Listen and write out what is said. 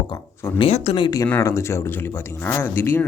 பக்கம். ஸோ நேற்று நைட்டு என்ன நடந்துச்சு அப்படின்னு சொல்லி பார்த்தீங்கன்னா, திடீர்னு.